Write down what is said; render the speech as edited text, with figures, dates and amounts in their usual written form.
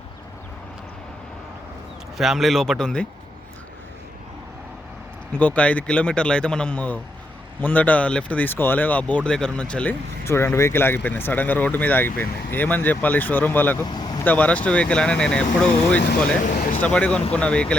Family లోపట ఉంది. ఇంకొక 5 కిలోమీటర్లు అయితే మనం ముందట లెఫ్ట్ తీసుకోవాలి ఆ బోర్డు దగ్గర నుంచి వెళ్ళి. చూడండి, వెహికల్ ఆగిపోయింది, సడన్గా రోడ్డు మీద ఆగిపోయింది. ఏమని చెప్పాలి షోరూమ్ వాళ్ళకు? ఇంత వరస్ట్ వెహికల్ అని నేను ఎప్పుడూ ఊహించుకోలే. ఇష్టపడి కొనుక్కున్న వెహికల్.